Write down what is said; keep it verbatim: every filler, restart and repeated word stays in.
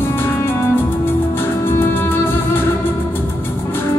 (no speech)